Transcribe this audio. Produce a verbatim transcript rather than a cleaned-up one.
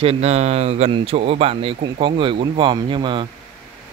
Trên uh, gần chỗ bạn ấy cũng có người uốn vòm nhưng mà.